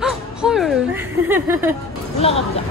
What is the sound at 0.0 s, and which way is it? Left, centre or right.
Music, centre.